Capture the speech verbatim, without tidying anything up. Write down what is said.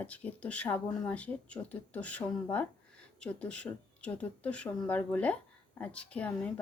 আজকে তো শ্রাবণ মাসের চতুর্থ সোমবার, চতুর্থ চতুর্থ সোমবার বলে আজকে আমি।